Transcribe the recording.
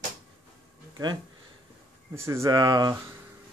Okay, this is our